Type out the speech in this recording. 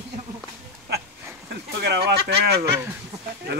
No grabaste eso.